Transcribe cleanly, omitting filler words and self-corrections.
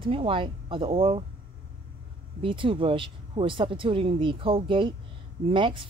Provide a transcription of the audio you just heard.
Ultimate White or the Oral-B toothbrush who are substituting the Colgate Max.